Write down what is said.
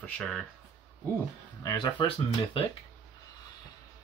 For sure. Ooh, there's our first mythic.